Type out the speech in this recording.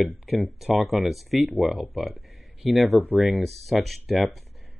Can talk on his feet well, but he never brings such depth.